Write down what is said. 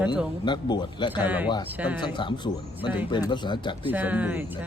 งฆ์นักบวชและฆราวาสทั้งสามส่วนมันถึงเป็นพระศาสนจักรที่สมบูรณ์